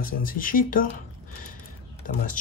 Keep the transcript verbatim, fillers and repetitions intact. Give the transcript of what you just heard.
Sencillito. Está más.